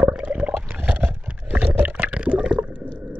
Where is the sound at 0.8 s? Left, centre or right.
Right.